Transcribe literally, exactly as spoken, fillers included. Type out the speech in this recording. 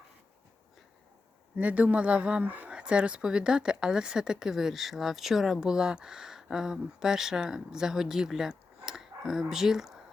Не думала вам це розповідати, але все-таки вирішила. Вчора була е, перша загодівля е, бджіл.